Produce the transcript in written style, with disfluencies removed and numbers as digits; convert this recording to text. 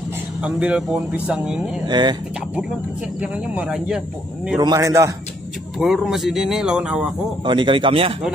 Ambil pohon pisang ini, cabut lah pisangnya meranjah. Ini rumah nih dah. Jebol rumah sini nih lawan awakku. Oh, ini ikam-ikamnya. Lawan.